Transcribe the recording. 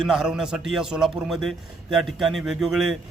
हरवण्यासाठी या सोलापूरमध्ये त्या ठिकाणी वेगवेगळे.